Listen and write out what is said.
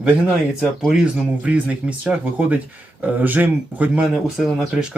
Вигинається по-різному в різних місцях, виходить жим, хоч в мене усилена кришка.